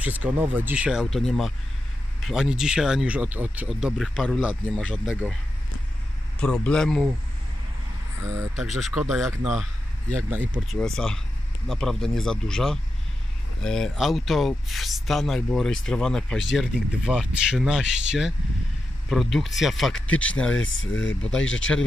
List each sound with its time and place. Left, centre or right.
0.0 s speech: centre
6.4 s speech: centre
8.2 s speech: centre
20.5 s speech: left
21.2 s speech: centre